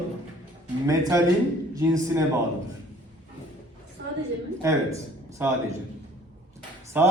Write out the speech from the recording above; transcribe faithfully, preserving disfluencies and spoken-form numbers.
Metalin cinsine bağlıdır. Sadece mi? Evet, sadece.